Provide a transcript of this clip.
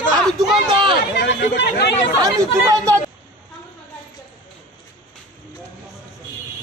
আমি দোকানদার, আমি দোকানদার।